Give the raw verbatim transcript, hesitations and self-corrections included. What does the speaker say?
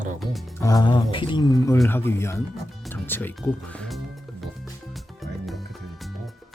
라고. 아, 피딩을 하기 위한 장치가 있고. 뭐 라인 이렇게 돼 있고.